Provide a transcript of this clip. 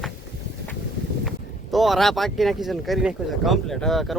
તો રા પાકી નાખી છે ને કરી નાખ્યું છે કમ્પ્લીટ. હવે.